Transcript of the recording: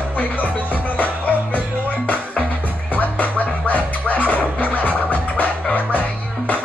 Wake up and smell the coffee, boy.